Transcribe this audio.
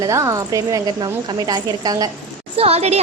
தான் பிரேமி வெங்கட் மேமும் கமிட் ஆகியிருக்காங்க. So already.